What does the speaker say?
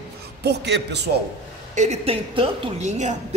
Por quê, pessoal? Ele tem tanto linha.